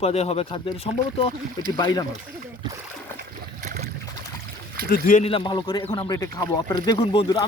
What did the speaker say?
উপাদেয় হবে খাদ্যের। সম্ভবত এটি বাইলা মাছ। একটু ধুয়ে নিলাম ভালো করে, এখন আমরা এটা খাবো। আপনারা দেখুন বন্ধুরা।